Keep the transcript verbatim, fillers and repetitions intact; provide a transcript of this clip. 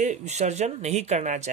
विसर्जन नहीं करना चाहिए।